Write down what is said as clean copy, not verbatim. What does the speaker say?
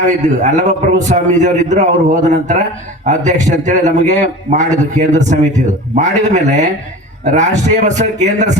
ನಾವಿದ್ವಿ. ಅಲ್ಲಮಪ್ರಭು ಸ್ವಾಮೀಜಿಯವರು ಇದ್ರು. ಅವ್ರು ಹೋದ ನಂತರ ಅಧ್ಯಕ್ಷ ಅಂತೇಳಿ ನಮಗೆ ಮಾಡಿದ್ರು ಕೇಂದ್ರ ಸಮಿತಿ. ಮಾಡಿದ ಮೇಲೆ ರಾಷ್ಟ್ರೀಯ ಬಸವ ಕೇಂದ್ರ.